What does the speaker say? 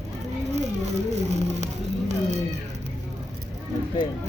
Pen.